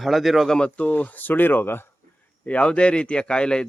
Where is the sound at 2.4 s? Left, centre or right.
Left.